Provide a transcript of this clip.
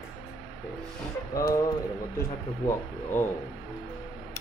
오케이. 그러니까 이런 것들 살펴보았고요.